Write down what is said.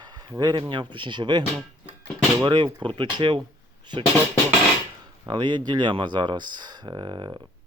Вирівняв, точніше вигнув, приварив, проточив, все чітко. Але є дилема зараз.